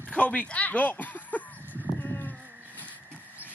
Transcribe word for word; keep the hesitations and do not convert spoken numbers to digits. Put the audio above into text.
Kobe, go.